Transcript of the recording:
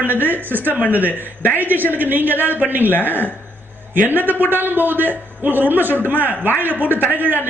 பண்ணுது, சிஸ்டம் பண்ணுது. டைஜஷனுக்கு நீங்க ஏதாவது பண்ணீங்களா? என்னத்தை போட்டாலும் போகுது. உங்களுக்கு ஒரு உண்மை சொல்லட்டுமா? வாயில போட்டு தலைகீழா.